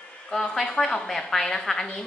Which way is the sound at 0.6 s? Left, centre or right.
Centre.